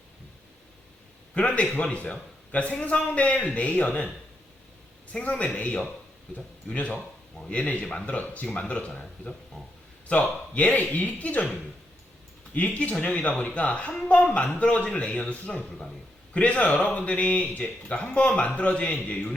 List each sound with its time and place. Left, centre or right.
1.3 s a man's voice: left
5.1 s speech: centre
5.5 s speech: left
8.9 s speech: centre
10.1 s speech: left
12.5 s speech: left